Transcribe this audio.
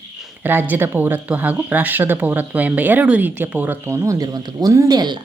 ರಾಜ್ಯದ ಪೌರತ್ವ ಹಾಗೂ ರಾಷ್ಟ್ರದ ಪೌರತ್ವ ಎಂಬ ಎರಡು ರೀತಿಯ ಪೌರತ್ವವನ್ನು ಹೊಂದಿರುವಂಥದ್ದು, ಒಂದೇ ಅಲ್ಲ.